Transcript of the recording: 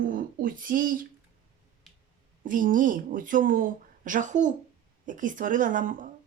У цій війні, у цьому жаху, який створила нам.